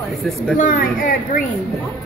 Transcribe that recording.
Is this speckled Lime, green.